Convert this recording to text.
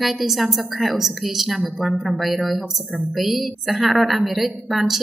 ថ្ងៃទី30 ខែឧសភា ឆ្នាំ1867 សហរដ្ឋអាមេរិកបានឈាន។